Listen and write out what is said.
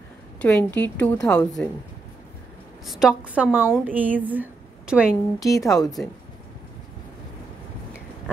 22,000. Stocks amount is 20,000.